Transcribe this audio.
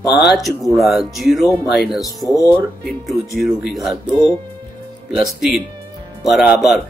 5 गुणा 0 minus 4 into 0 की घात 2 प्लस 3 बराबर।